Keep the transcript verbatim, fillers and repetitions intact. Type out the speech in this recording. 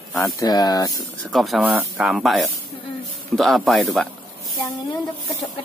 Ada sekop sama kampak ya? Mm-mm. Untuk apa itu, Pak? Yang ini untuk kedok.